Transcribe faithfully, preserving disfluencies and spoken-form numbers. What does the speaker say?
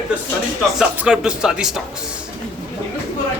Subscribe to Satish Talks.